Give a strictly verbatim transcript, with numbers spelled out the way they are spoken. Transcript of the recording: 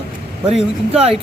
మరి ఇంకా.